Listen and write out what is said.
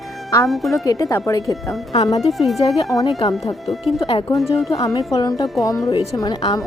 আমগুলো কেটে তারপরে খেতাম। আমাদের ফ্রিজে আগে অনেক আম থাকতো, কিন্তু এখন যেহেতু আমের ফলনটা কম রয়েছে, মানে আম